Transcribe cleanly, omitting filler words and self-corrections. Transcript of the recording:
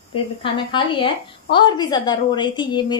फिर खाना खा लिया है और भी ज्यादा रो रही थी ये मेरे।